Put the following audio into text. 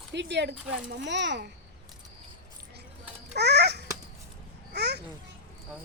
Video எடுக்கிறேன் மாமா.